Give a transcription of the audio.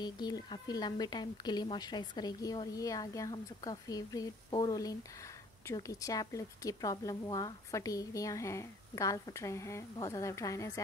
काफ़ी लंबे टाइम के लिए मॉइस्चराइज़ करेगी। और ये आ गया हम सबका फेवरेट बोरोलिन, जो कि चैप लिप की प्रॉब्लम हुआ, फटीरियाँ हैं, गाल फट रहे हैं, बहुत ज़्यादा ड्राइनेस है।